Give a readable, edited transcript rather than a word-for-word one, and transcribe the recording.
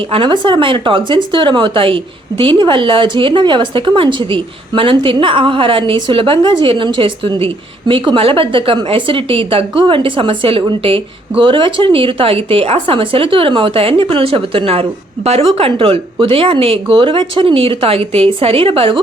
అనవసరమైన టాక్సిన్స్ దూరం అవుతాయి. దీనివల్ల జీర్ణ వ్యవస్థకు మంచిది. మనం తిన్న ఆహారాన్ని సులభంగా జీర్ణం చేస్తుంది. మీకు మలబద్ధకం, ఎసిడిటీ, దగ్గు వంటి సమస్యలు ఉంటే గోరువెచ్చని నీరు తాగితే ఆ సమస్యలు దూరం అవుతాయని నిపుణులు చెబుతున్నారు. బరువు కంట్రోల్. ఉదయాన్నే గోరువెచ్చని నీరు తాగితే శరీర బరువు